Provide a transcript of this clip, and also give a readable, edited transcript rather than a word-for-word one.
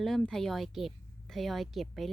เริ่มทยอยเก็บ ทยอยเก็บไป